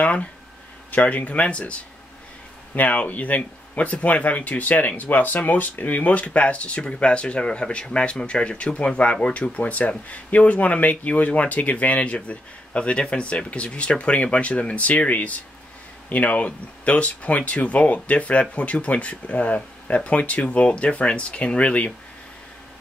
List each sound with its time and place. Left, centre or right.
0.0 s speech: left